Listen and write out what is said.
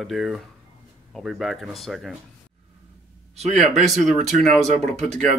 Do. I'll be back in a second. So yeah, basically the Retune I was able to put together.